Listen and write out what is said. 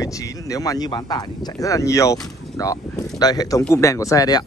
19, nếu mà như bán tải thì chạy rất là nhiều. Đó, đây hệ thống cụm đèn của xe đây ạ.